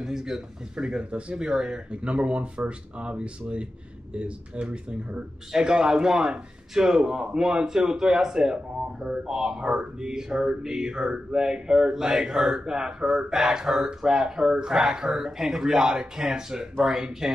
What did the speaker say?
He's good. He's pretty good at this. He'll be all right here. Like number one first, obviously, is everything hurts. It go like 1, 2, 1, 2, 3. I said arm hurt, arm hurt, knee hurt, knee hurt, leg hurt, leg hurt, back hurt, back hurt, crack hurt, crack hurt, pancreatic cancer, brain cancer.